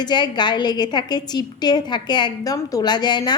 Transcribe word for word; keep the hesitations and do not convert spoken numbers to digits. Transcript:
যায়, গায়ে লেগে থাকে, চিপটে থাকে, একদম তোলা যায় না।